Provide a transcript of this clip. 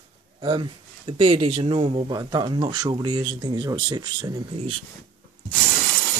The beardies are normal, but I'm not sure what he is. I think he's got citrus in him. He's.